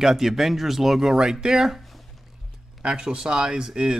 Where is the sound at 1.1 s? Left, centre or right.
Centre.